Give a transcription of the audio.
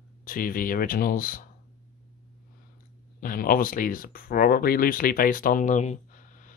to the originals. Obviously, these are probably loosely based on them.